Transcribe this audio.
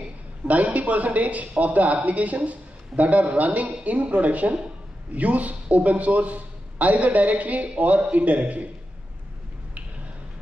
90% of the applications that are running in production use open source either directly or indirectly.